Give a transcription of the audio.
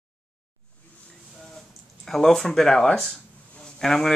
Hello from BitAllies, and I'm going